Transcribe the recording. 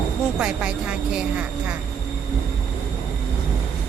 มุ่งไปทางเคหะค่ะ